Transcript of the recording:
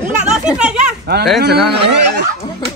Una, dos y tres, ya. Espérense, no.